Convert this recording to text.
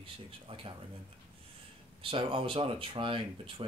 I can't remember. So I was on a train between.